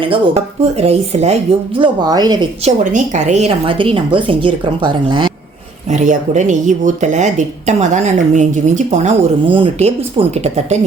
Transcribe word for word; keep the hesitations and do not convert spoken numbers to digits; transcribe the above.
ஒரு கப்பு ரைஸில் எவ்வளோ வாயில் வச்ச உடனே கரையிற மாதிரி நம்ம செஞ்சுருக்கிறோம் பாருங்களேன். நிறையா கூட நெய் ஊற்றலை, திட்டமாக தான் நான் மிஞ்சி மிஞ்சி போனால் ஒரு மூணு டேபிள் ஸ்பூன் கிட்டத்தட்ட.